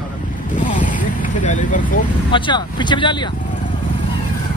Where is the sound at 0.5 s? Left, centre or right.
Left.